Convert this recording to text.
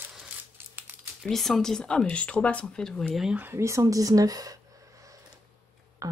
819. Ah, mais je suis trop basse en fait, vous voyez rien. 819.